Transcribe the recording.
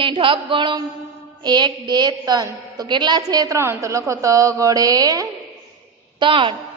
ઢબ ગણો, 1 2 3, તો કેટલા છે? 3. તો લખો ત ગળે 3.